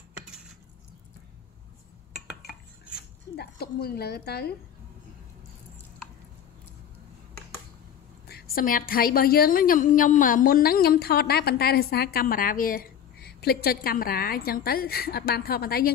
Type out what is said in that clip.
ដាក់ទុកមួយលើទៅ។ សម្រាប់ត្រីរបស់យើងខ្ញុំមុនហ្នឹងខ្ញុំថតដែរ ប៉ុន្តែដោយសារកាមេរ៉ាវាភ្លេចចុចកាមេរ៉ាអញ្ចឹងទៅអត់បានថត ប៉ុន្តែយើង